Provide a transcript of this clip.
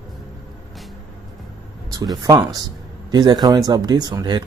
To the fans. These are current updates from the head.